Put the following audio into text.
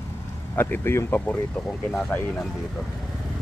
At ito yung paborito kong kinakainan dito.